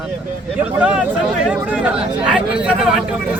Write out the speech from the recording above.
ಬಿಡು, ಸ್ವಲ್ಪ ಹೇಳ್ಬಿಡು. ಆಯ್ತು ಬಿಡಿ ಸರ್, ಹೊಂಟು ಬಿಡ್ರಿ.